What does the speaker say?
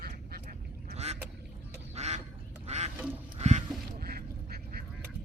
(no speech)